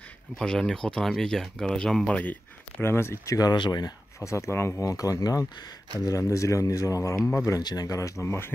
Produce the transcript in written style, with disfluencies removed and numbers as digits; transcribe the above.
Пожарный ход ham ega, garaj ham bor ekan. Bir emas, ikki garaj bor yana. Fasadlar ham fon qilingan. Ellarida зеленый zonalar ham bor. Birinchidan garajdan boshlaymiz.